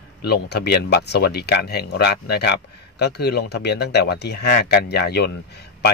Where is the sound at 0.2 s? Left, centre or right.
Left.